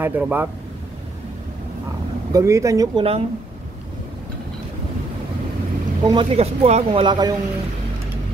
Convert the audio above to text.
Hydrovac. Gamitan nyo po ng, kung matigas po ha, kung wala kayong